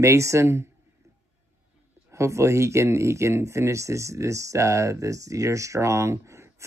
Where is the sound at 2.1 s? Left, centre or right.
Right.